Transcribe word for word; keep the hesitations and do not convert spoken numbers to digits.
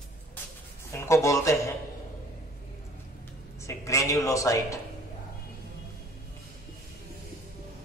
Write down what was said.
इनको बोलते हैं ग्रेन्युलोसाइट।